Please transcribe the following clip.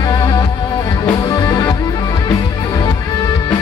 (no speech)